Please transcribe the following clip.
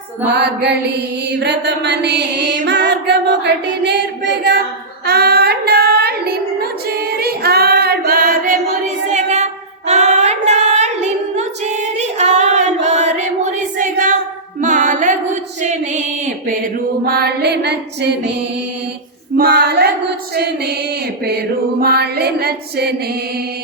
మార్గళీ వ్రతమనే మార్గమొకటి నేర్పెగా, ఆండాళ్ నిన్ను చేరి ఆళ్వారె మురిసెగా, ఆండాళ్ నిన్ను చేరి ఆళ్వారె మురిసెగా, మాలగుచ్చెనే పెరుమాళ్ళె నచ్చెనే, మాలగుచ్చెనే పెరుమాళ్ళె నచ్చెనే.